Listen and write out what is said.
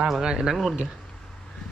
Bạn ơi, nắng luôn kìa.